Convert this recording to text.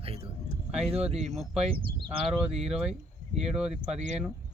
ఐదోది 30, ఆరోది 20, ఏడోది 15.